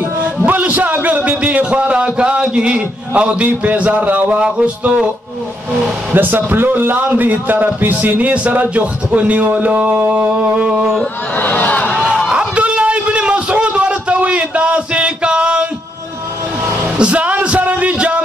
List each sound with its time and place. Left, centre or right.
0.2 s a sound: right
2.4 s a man's voice: centre
6.1 s a man's voice: right; by 11.1 s centre
11.3 s speech: left
12.3 s a sound: centre
17.0 s a man's voice: right